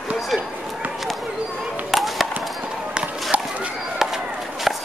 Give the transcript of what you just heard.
What is it?